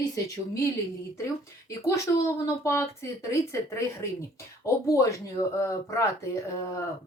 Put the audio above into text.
1000 мл. І коштувало воно по акції 33 гривні. Обожнюю прати.